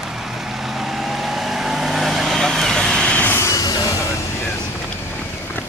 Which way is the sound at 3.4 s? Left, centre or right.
Left.